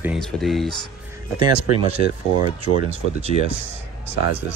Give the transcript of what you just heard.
Beans for these. I think that's pretty much it for Jordans for the GS sizes.